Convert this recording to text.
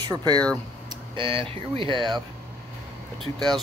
Repair, and here we have a